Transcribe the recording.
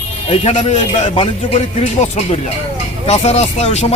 এইখানে আমি বাণিজ্য করি 30 বছর ধরে। কাঁচা রাস্তায় ওই সময়।